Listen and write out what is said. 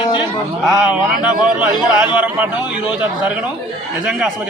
ఆ 1.5 అవర్లో అది కూడా ఆదివారం పడడం, ఈ రోజు అది జరగడం నిజంగా అసలు.